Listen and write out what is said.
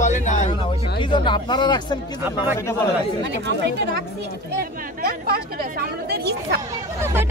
কি জন্য আপনারা রাখছেন? কি জন্য? মানে আমরা এটা রাখছি এক পাশ করে আছে, আমাদের ইচ্ছা।